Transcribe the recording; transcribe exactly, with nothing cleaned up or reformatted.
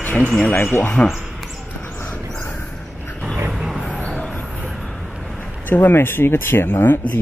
前几年来过哈。这外面是一个铁门，里。